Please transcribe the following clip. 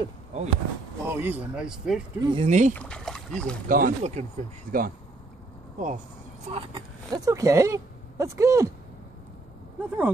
Oh yeah. Oh, he's a nice fish too. Isn't he? He's a great looking fish. He's gone. Oh, fuck. That's okay. That's good. Nothing wrong.